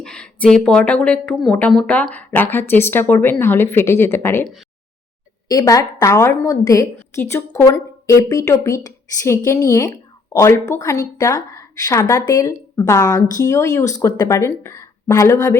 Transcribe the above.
যে পরোটাগুলো একটু মোটা মোটা রাখার চেষ্টা করবেন, নাহলে ফেটে যেতে পারে। এবার তাওয়ার মধ্যে কিছুক্ষণ এপিট ওপিট সেঁকে নিয়ে অল্প খানিকটা সাদা তেল বা ঘিও ইউজ করতে পারেন, ভালোভাবে।